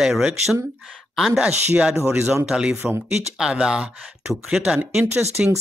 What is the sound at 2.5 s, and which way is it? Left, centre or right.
Speech, centre.